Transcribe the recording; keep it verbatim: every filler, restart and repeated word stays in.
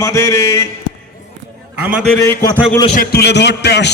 আমাদের এই আমাদের এই কথাগুলো সে তুলে ধরতে আসছে।